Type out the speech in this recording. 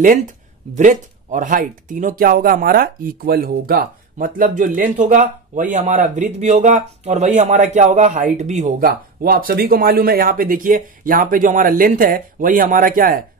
Length, breath और height तीनों क्या होगा हमारा? इक्वल होगा। मतलब जो लेंथ होगा वही हमारा ब्रेथ भी होगा और वही हमारा क्या होगा? हाइट भी होगा। वो आप सभी को मालूम है। यहाँ पे देखिए, यहाँ पे जो हमारा लेंथ है वही हमारा क्या है?